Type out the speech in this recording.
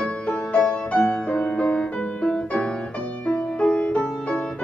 (no speech)